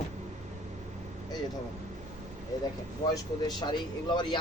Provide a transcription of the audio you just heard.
এই যে ধরো, এই দেখেন বয়স্কদের শাড়ি, এগুলো আবার।